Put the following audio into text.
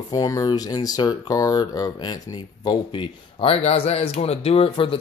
Performers insert card of Anthony Volpe. All right, guys, that is going to do it for the